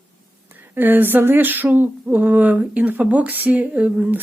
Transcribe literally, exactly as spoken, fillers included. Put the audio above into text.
Залишу в інфобоксі.